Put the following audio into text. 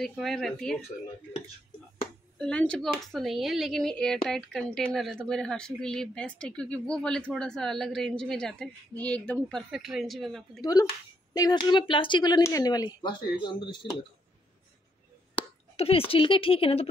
Require रहती है। Lunch box तो नहीं है, लेकिन ये air tight container है, तो मेरे हर्षल के लिए बेस्ट है, क्योंकि वो वाले थोड़ा सा अलग रेंज में जाते हैं, ये एकदम परफेक्ट रेंज में। मैं आपको दोनों, लेकिन हर्षल मैं प्लास्टिक वाला नहीं लेने वाली। प्लास्टिक है, अंदर स्टील है। तो फिर स्टील का ठीक है ना, तो।